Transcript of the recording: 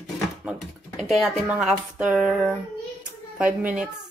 Hintayin natin mga after 5 minutes.